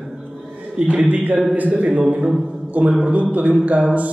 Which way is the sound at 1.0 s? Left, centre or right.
Right.